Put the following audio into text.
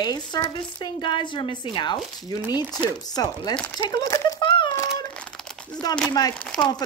Service thing, guys, you're missing out. You need to. So let's take a look at the phone. This is gonna be my phone for